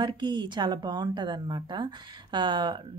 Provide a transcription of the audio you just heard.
సమ్మర్కి చాలా బాగుంటుంది అనమాట.